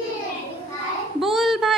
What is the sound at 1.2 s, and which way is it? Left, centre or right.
Speech, centre.